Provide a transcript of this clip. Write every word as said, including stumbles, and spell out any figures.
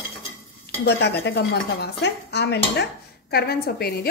ಗೊತ್ತಾಗತ್ತೆ ಗಮ್ಮಂತ ವಾಸನೆ. ಆಮೇಲಿಂದ ಕರ್ಬೇವಿನ ಸೊಪ್ಪು ಏನಿದೆಯೋ.